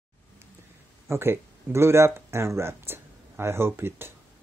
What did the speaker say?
Okay, glued up and wrapped. I hope it